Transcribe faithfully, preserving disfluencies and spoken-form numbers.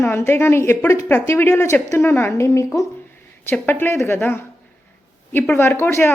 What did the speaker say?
అంతేగాని ఎప్పుడు ప్రతి వీడియోలో చెప్తున్నానా అండి మీకు? చెప్పట్లేదు కదా. ఇప్పుడు వర్కౌట్స్.